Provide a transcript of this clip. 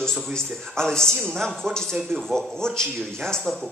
Особисте, але всім нам хочеться, якби воочію ясно.